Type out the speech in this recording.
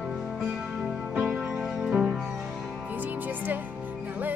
Věřím, že zde.